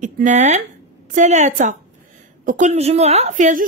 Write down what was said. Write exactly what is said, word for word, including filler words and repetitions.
اثنان، ثلاثة، وكل مجموعة فيها جوج.